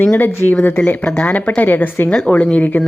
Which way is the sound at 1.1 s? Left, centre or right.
Left.